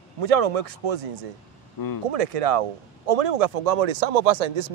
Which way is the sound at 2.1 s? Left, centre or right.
Right.